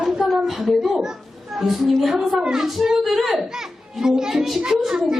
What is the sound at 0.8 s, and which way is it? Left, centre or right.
A child's voice, centre.